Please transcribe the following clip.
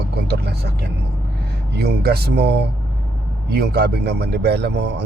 Mag-control ng sasakyan mo. Yung gas mo, yung kabig ng manibela mo, ang